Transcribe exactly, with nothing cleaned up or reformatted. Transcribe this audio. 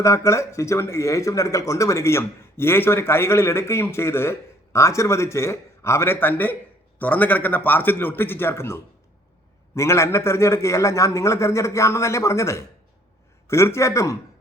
മാതാപിതാക്കള് ശിശുവിന്റെ യേശുവിന്റെ അടുക്കൽ കൊണ്ടുവരികയും യേശു അവരെ കൈകളിൽ എടുക്കുകയും ചെയ്ത് ആശീർവദിച്ച് അവരെ തന്റെ തുറന്നു കിടക്കുന്ന പാർശ്വത്തിൽ ഒട്ടിച്ചു ചേർക്കുന്നു. നിങ്ങൾ എന്നെ തിരഞ്ഞെടുക്കുകയല്ല, ഞാൻ നിങ്ങളെ തിരഞ്ഞെടുക്കുകയാണെന്നല്ലേ പറഞ്ഞത്. തീർച്ചയായിട്ടും.